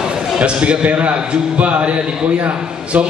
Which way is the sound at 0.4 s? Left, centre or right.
Right.